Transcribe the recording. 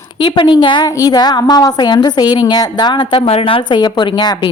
இப்போ நீங்கள் இதை அமாவாசை அன்று செய்கிறீங்க, தானத்தை மறுநாள் செய்ய போறீங்க.